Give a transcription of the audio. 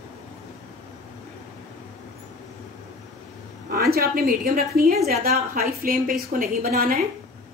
आंच आपने मीडियम रखनी है, ज़्यादा हाई फ्लेम पे इसको नहीं बनाना है।